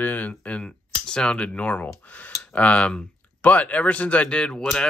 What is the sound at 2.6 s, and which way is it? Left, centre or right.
Speech, left.